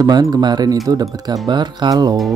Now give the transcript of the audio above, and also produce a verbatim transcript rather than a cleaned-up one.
Teman, kemarin itu dapat kabar kalau